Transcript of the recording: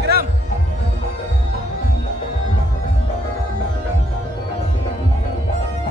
Vikram.